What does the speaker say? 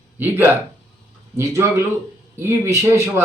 ಈಗ ನಿಜವಾಗಲೂ ಈ ವಿಶೇಷವಾದ.